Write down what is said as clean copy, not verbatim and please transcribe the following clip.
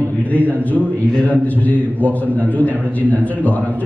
हिँड्दै जान्छु, हिँडेर अनि त्यसपछि वर्कसप जान्छु, त्यहाँबाट जिम जान्छु अनि घर आउँछु।